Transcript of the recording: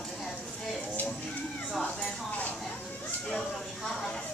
To have it fixed. So I went home and it was still really hot.